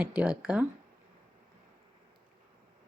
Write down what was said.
മാറ്റി വെക്കാം.